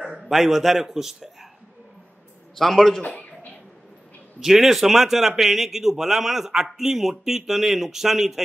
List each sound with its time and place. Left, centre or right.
0.0 s a man's voice: centre
2.5 s a man's voice: centre
3.0 s a sound: left
4.4 s a man's voice: centre